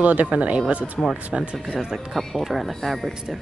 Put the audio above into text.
A little different than Ava's. It's more expensive because it has like the cup holder and the fabric's different.